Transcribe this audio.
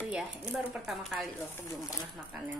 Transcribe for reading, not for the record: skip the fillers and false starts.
Ya, ini baru pertama kali loh, aku belum pernah makan yang